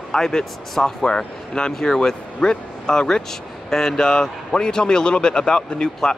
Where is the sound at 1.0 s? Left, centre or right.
Left.